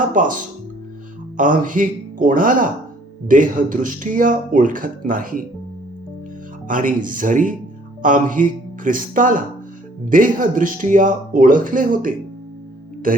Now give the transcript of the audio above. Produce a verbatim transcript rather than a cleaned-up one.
पासून आम्ही कोणाला देहदृष्टिया ओळखत नाही. आणि जरी आम्ही ख्रिस्ताला देहदृष्टिया ओळखले होते.